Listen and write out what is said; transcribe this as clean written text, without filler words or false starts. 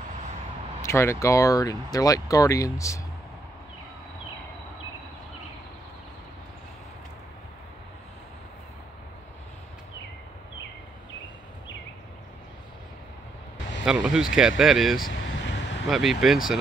Try to guard, and they're like guardians. I don't know whose cat that is. Might be Benson.